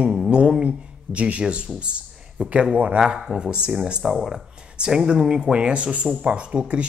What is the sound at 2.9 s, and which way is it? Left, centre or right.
Speech, centre.